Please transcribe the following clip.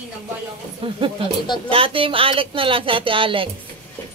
Si Ate Alec na lang, si Ate Alex.